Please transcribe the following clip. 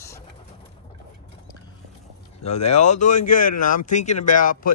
So they're all doing good, and I'm thinking about putting